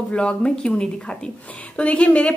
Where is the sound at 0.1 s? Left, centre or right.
Left.